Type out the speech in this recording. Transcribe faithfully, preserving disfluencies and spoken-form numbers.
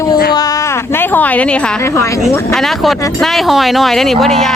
วัวนายหอยได้นี่ค่ะ หอย อนาคตนายหอยหน่อยได้นี่บ่ได้ยา